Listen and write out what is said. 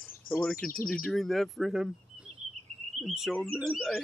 I want to continue doing that for him and show him that I